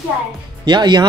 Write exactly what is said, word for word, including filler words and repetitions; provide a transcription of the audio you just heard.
क्या है? यहाँ यहाँ।